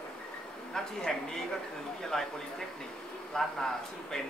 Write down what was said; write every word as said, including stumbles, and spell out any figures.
ณที่แห่งนี้ก็คือวิทยาลัยโพลิเทคนิคล้านนาซึ่งเป็น